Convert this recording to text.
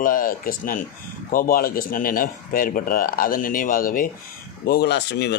கோபாலகிருஷ்ணன் என பெயர் பெற்றார். அதன் நினைவாகவே கோகுலாஷ்டமி.